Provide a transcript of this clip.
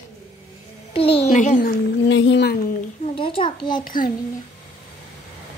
Please. नहीं मानूंगी, नहीं मानूंगी। मुझे चॉकलेट खानी है।